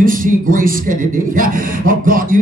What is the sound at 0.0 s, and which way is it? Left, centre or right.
A man's voice, right.